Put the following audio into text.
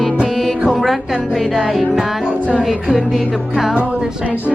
ดีๆ คงรักกันไปได้อีกนานเธอให้คืนดีกับเขาแต่ใช่ฉัน